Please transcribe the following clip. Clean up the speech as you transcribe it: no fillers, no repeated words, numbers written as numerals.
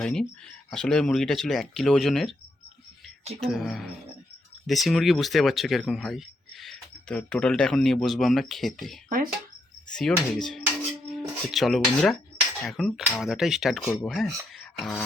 হয়নি। আসলে মুরগিটা ছিল 1 কিলো ওজনের। তো দেশি মুরগি বুঝতে পারছো কীরকম হয়। তো টোটালটা এখন নিয়ে বসবো আমরা খেতে। শিওর হয়ে গেছে। তো চলো বন্ধুরা, এখন খাওয়া দাওয়াটা স্টার্ট করবো। হ্যাঁ। আর।